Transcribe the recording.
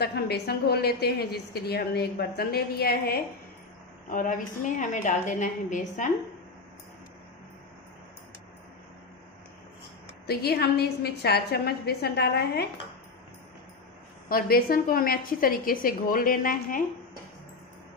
तक हम बेसन घोल लेते हैं, जिसके लिए हमने एक बर्तन ले लिया है और अब इसमें हमें डाल देना है बेसन। तो ये हमने इसमें 4 चम्मच बेसन डाला है और बेसन को हमें अच्छी तरीके से घोल लेना है।